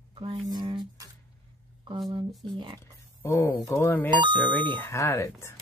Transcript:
Grimer, Golem EX. Oh, Golem EX, you already had it.